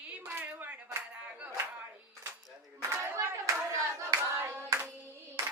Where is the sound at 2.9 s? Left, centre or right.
Right.